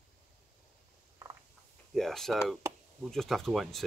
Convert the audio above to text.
Yeah, so we'll just have to wait and see.